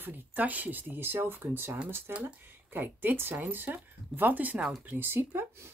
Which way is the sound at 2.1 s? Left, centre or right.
Centre.